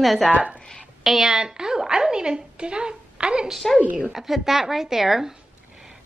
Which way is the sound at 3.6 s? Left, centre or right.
Centre.